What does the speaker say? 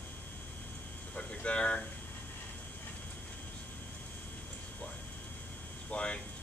So if I pick there, spline, spline.